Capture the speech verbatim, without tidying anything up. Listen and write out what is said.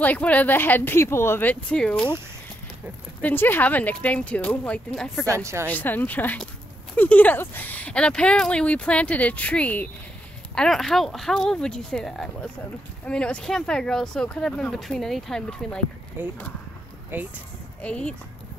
Like one of the head people of it too. Didn't you have a nickname too? Like, didn't I forget? Sunshine. Sunshine. Yes. And apparently we planted a tree. I don't how how old would you say that I was then? I mean, it was Campfire Girls, so it could have been between any time between like Eight. Eight. Eight.